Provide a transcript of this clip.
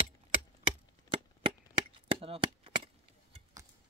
طرف.